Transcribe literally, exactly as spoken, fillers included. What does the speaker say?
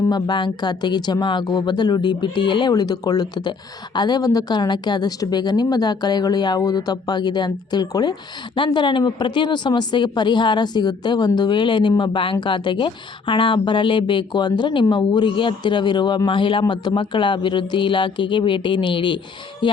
ನಿಮ್ಮ ಬ್ಯಾಂಕ್ ಖಾತೆಗೆ ಜಮಾ ಆಗುವ ಬದಲು ಡಿ ಬಿ ಟಿಯಲ್ಲೇ ಉಳಿದುಕೊಳ್ಳುತ್ತದೆ. ಅದೇ ಒಂದು ಕಾರಣಕ್ಕೆ ಆದಷ್ಟು ಬೇಗ ನಿಮ್ಮ ದಾಖಲೆಗಳು ಯಾವುದು ತಪ್ಪಾಗಿದೆ ಅಂತ ತಿಳ್ಕೊಳ್ಳಿ. ನಂತರ ನಿಮ್ಮ ಪ್ರತಿಯೊಂದು ಸಮಸ್ಯೆಗೆ ಪರಿಹಾರ ಸಿಗುತ್ತೆ. ಒಂದು ವೇಳೆ ನಿಮ್ಮ ಬ್ಯಾಂಕ್ ಖಾತೆಗೆ ಹಣ ಬರಲೇಬೇಕು ಅಂದರೆ ನಿಮ್ಮ ಊರಿಗೆ ಹತ್ತಿರವಿರುವ ಮಹಿಳಾ ಮತ್ತು ಮಕ್ಕಳ ಅಭಿವೃದ್ಧಿ ಇಲಾಖೆಗೆ ಭೇಟಿ ನೀಡಿ.